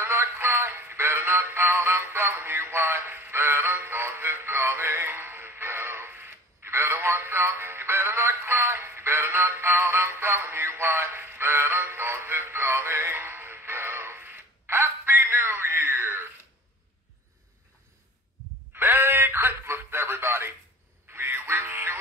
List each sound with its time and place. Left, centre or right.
0.0 s synthetic singing: right
18.8 s radio: right
21.1 s music: right